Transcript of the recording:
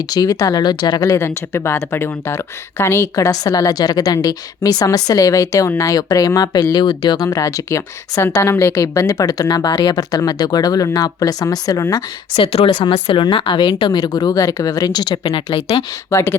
జీవితాలలో జరగలేదని చెప్పి బాధపడి ఉంటారు. కానీ ఇక్కడ అస్సలు అలా జరగదండి. మీ సమస్యలు ఏవైతే ఉన్నాయో, ప్రేమ, పెళ్లి, ఉద్యోగం, రాజకీయం, సంతానం లేక ఇబ్బంది పడుతున్న, భార్యాభర్తల మధ్య గొడవలున్న, అప్పుల సమస్యలున్న, శత్రువుల సమస్యలున్న అవేంటో మీరు గురువుగారికి వివరించి చెప్పినట్లయితే వాటికి